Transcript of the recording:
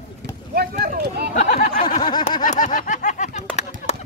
Why klaro?